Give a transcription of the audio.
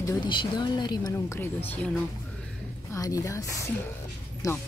12 dollari, ma non credo siano Adidas. No.